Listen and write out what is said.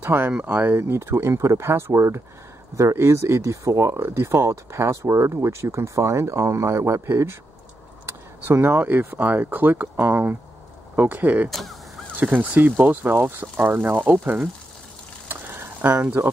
Time I need to input a password. There is a default password which you can find on my webpage. So now if I click on OK, so you can see both valves are now open. And of